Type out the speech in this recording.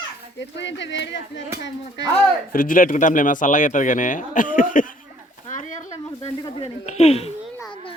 ఎక్కువ తింటే వేడి చేస్తున్నారు మునక్కాయ. ఫ్రిడ్జ్లో పెట్టుకుంటాం లేమా, చల్లగా అవుతుంది కానీ. ఆరు మాకు దండి కొద్దిగాని.